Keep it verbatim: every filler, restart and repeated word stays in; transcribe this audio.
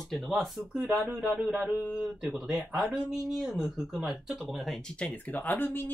っていうのは、スクラルラルラルということで、アルミニウム含まれ、ちょっとごめんなさい、ちっちゃいんですけど、アルミニ